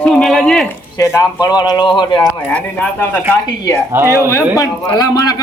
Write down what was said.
શું મેલાજી? શેઠ આમ પડવાળો લોહો ને આમાં હેંડી નાખતા આવતા થાકી ગયા. એવું એમ, પણ ભલા માણા.